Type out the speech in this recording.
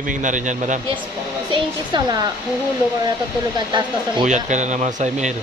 Gaming na rin yan, madam. Yes po. Kasi in case na nahuhulog or natutulog ang taas na sa Puyat ka na naman sa ML.